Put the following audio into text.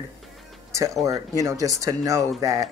To, or, you know, just to know that.